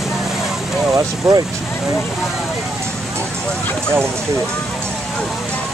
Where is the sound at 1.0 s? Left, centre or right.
Right.